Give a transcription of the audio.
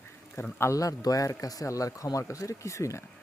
কারণ আল্লাহর দয়ার কাছে, আল্লাহর ক্ষমার কাছে এটা কিছুই না।